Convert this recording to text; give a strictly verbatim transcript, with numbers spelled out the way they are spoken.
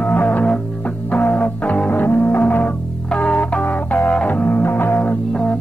(no speech)